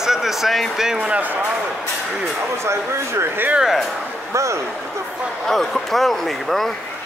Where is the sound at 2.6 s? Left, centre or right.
Right.